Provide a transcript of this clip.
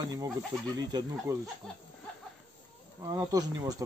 Не могут поделить одну козочку. Она тоже не может.